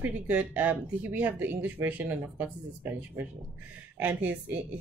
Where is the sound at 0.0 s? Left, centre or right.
Right.